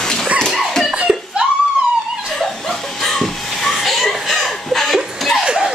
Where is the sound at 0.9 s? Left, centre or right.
Right.